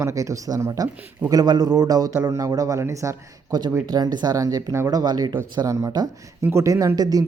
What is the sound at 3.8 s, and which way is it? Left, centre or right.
Speech, right.